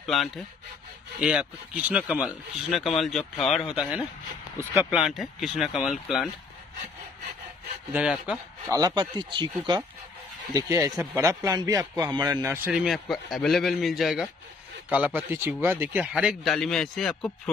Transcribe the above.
Plant है। ये आपका कृष्ण कमल, कृष्ण कमल जो फ्लावर होता है ना, उसका प्लांट है, कृष्ण कमल प्लांट। इधर है आपका कालापत्ती चीकू का, देखिए ऐसा बड़ा प्लांट भी आपको हमारा नर्सरी में आपको अवेलेबल मिल जाएगा कालापत्ती चीकू का। देखिए हर एक डाली में ऐसे आपको।